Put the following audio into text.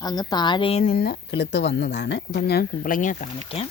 അങ്ങ് താഴെ നിന്ന് കിളുത്ത് വന്നതാണ്. അപ്പം ഞാൻ കുമ്പളങ്ങ കാണിക്കാം.